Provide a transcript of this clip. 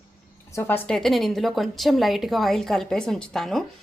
So first అయితే నేను ఇందులో కొంచెం లైట్గా ఆయిల్ కలిపేసి ఉంచుతాను.